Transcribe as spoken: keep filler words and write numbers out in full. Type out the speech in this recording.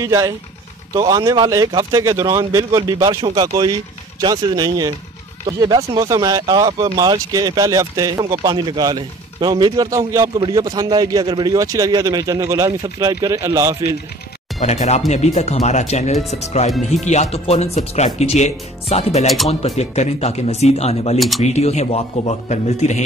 जाए तो आने वाले एक हफ्ते के दौरान बिल्कुल भी बारिशों का कोई चांसेस नहीं है। तो ये बेस्ट मौसम है, आप मार्च के पहले हफ्ते हमको पानी लगा लें। मैं उम्मीद करता हूँ कि आपको वीडियो पसंद आएगी। अगर वीडियो अच्छी लगी है तो मेरे चैनल को लाजमी सब्सक्राइब करें। अल्लाह हाफिज़। और अगर आपने अभी तक हमारा चैनल सब्सक्राइब नहीं किया तो फ़ौरन सब्सक्राइब कीजिए, साथ ही बेल आइकॉन पर क्लिक करें ताकि मज़ीद आने वाली वीडियो है वो आपको वक्त पर मिलती रहे।